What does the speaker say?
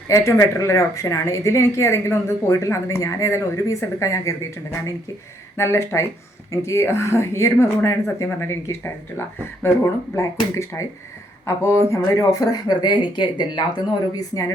ഏറ്റവും ബെറ്ററുള്ളൊരു ഓപ്ഷനാണ്. ഇതിലെനിക്ക് ഏതെങ്കിലും ഒന്ന് പോയിട്ടില്ല എന്നുണ്ടെങ്കിൽ ഞാൻ ഏതായാലും ഒരു പീസ് എടുക്കാൻ ഞാൻ കരുതിയിട്ടുണ്ട്. കാരണം എനിക്ക് നല്ല ഇഷ്ടമായി. എനിക്ക് ഈ ഒരു മെറൂണാണ് സത്യം പറഞ്ഞാൽ എനിക്ക് ഇഷ്ടമായിട്ടുള്ള. മെറൂണും ബ്ലാക്കും എനിക്കിഷ്ടമായി. അപ്പോൾ നമ്മളൊരു ഓഫർ വെറുതെ എനിക്ക് ഇതെല്ലാത്തിനും ഓരോ പീസ് ഞാൻ.